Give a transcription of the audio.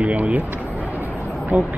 गया मुझे। ओके।